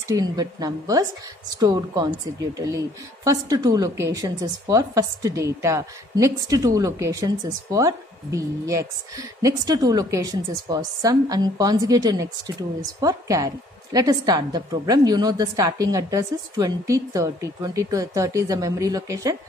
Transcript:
16-bit numbers stored consecutively. First two locations is for first data. Next two locations is for BX. Next two locations is for sum and consecutive next two is for carry. Let us start the program. You know the starting address is 2030. 2030 is the memory location.